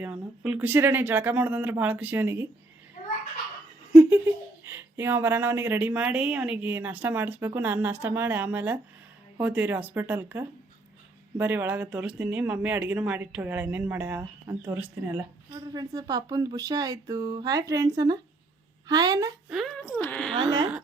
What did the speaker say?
ಅವನು ಫುಲ್ ಖುಷಿ ರೀ. ಜಳಕ ಮಾಡೋದಂದ್ರೆ ಭಾಳ ಖುಷಿ ಅವನಿಗೆ. ಈಗ ಅವ ಬರೋಣ, ಅವನಿಗೆ ರೆಡಿ ಮಾಡಿ ಅವನಿಗೆ ನಾಷ್ಟ ಮಾಡಿಸ್ಬೇಕು. ನಾನು ನಾಷ್ಟ ಮಾಡಿ ಆಮೇಲೆ ಹೋಗ್ತೀವಿ ರೀ ಹಾಸ್ಪಿಟಲ್ಗೆ. ಬರೀ ಒಳಗೆ ತೋರಿಸ್ತೀನಿ. ಮಮ್ಮಿ ಅಡ್ಗೆನೂ ಮಾಡಿಟ್ಟು ಹೋಗ್ಯಾಳ, ಏನೇನು ಮಾಡ್ಯಾ ಅಂತ ತೋರಿಸ್ತೀನಿ ಎಲ್ಲ. ನೋಡ್ರಿ ಫ್ರೆಂಡ್ಸ್, ಪಾಪಂದು ಬುಷ ಆಯಿತು. ಹಾಯ್ ಫ್ರೆಂಡ್ಸ್ ಅನ್ನ, ಹಾಯ್ ಅನ್ನ. ಅಲ್ಲ.